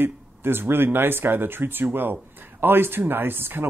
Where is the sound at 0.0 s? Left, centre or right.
Right.